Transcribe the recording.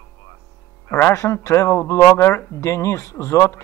Russian travel blogger Denis Zotkin.